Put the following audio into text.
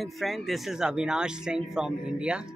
Friend, this is Avinash Singh from India.